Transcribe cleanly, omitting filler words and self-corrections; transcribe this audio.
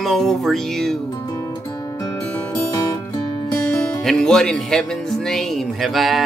Over you? And what in heaven's name have I